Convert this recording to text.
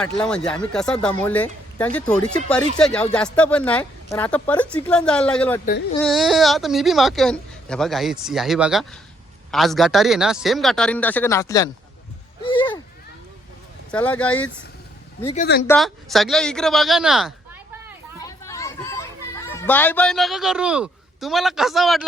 वाटला म्हणजे आम्ही कसा दमवले, त्यांची थोडीशी परीक्षा घ्याव, जास्त पण नाही, पण आता परत चिखलान जायला लागेल वाटतं. आता मी बी माकन. हे बघा गाईच, याही बघा, आज गटारी आहे ना, सेम गटारी असे का नाचल्यान. चला गाईच, मी काय सांगता, सगळ्या इकडे बघा ना, बाय बाय नका करू. तुम्हाला कसा वाटला?